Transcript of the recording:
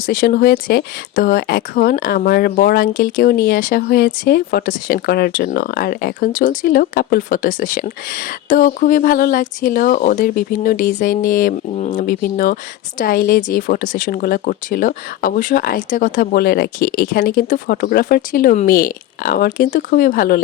Session হয়েছে। তো এখন আমার বড় আঙ্কেলকেও নিয়ে আসা হয়েছে ফটো সেশন করার জন্য। আর এখন চলছিল কাপল ফটো সেশন। তো খুবই ভালো লাগছিল ওদের বিভিন্ন ডিজাইনে, বিভিন্ন স্টাইলে যে ফটো সেশনগুলো করছিল। অবশ্য আরেকটা কথা বলে রাখি, এখানে কিন্তু ফটোগ্রাফার ছিল মেয়ে। আমার কিন্তু খুবই ভালো।